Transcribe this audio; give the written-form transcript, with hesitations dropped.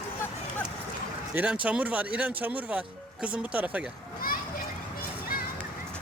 İrem çamur var, İrem çamur var. Kızım bu tarafa gel.